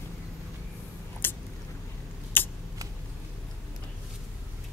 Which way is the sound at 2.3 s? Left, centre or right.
Left.